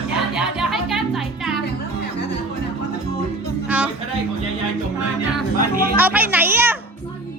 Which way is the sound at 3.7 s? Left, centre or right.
Centre.